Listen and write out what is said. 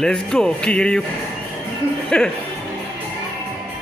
Let's go, Kiryu.